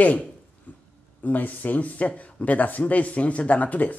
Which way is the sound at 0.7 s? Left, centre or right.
Left.